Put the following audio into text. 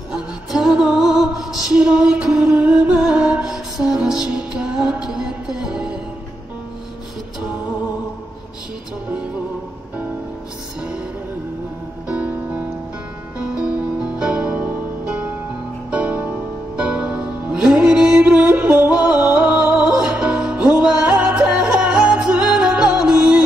あなたの白い車探しかけて、ふと瞳を伏せる。 Rainy Blue も終わったはずなのに。